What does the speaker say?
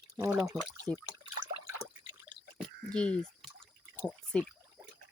โลละ 60 60